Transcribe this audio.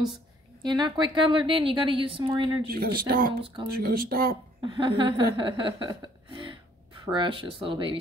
You're not quite colored in. You got to use some more energy. She got to stop. She got to stop. Precious little baby.